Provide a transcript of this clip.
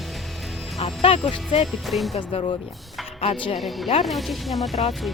А також це підтримка здоров'я, адже регулярне очищення матрацу.